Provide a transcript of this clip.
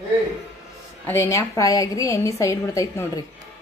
ಅದು ಎಣ್ಣೆಯಾಗ ಫ್ರೈ ಆಗಿರಿ ಎಣ್ಣೆ ಸೈಡ್ ಬಿಡ್ತೈತೆ ನೋಡ್ರಿ.